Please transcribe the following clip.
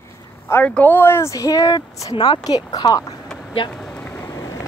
Our goal is here to not get caught. Yep.